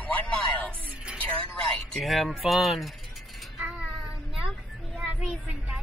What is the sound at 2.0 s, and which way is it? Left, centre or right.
Speech, centre.